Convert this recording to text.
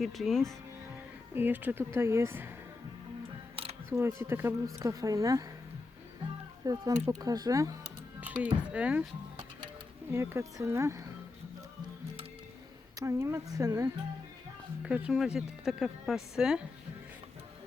Jeans. I jeszcze tutaj jest, słuchajcie, taka bluzka fajna. Zaraz wam pokażę. 3XL. Jaka cena? A nie ma ceny. W każdym razie to taka w pasy.